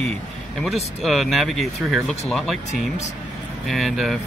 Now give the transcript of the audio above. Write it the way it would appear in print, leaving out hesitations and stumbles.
And we'll just navigate through here. It looks a lot like Teams. And